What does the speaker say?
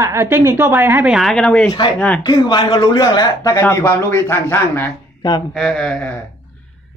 เทคนิคทั่วไปให้ไปหากันเอาเอง ใช่ครึ่งวันก็รู้เรื่องแล้ว ถ้าใครมีความรู้ทางช่างนะ ครับ เออเออเออ